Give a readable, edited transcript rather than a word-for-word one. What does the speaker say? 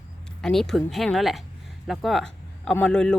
อันนี้ผึ่งแห้งแล้วแหละ แล้วก็เอามาโร